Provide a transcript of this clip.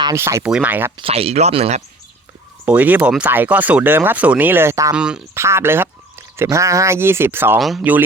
การใส่ปุ๋ยใหม่ครับ ใส่อีกรอบหนึ่งครับ ปุ๋ยที่ผมใส่ก็สูตรเดิมครับ สูตรนี้เลยตามภาพเลยครับ15 5 20 2ยู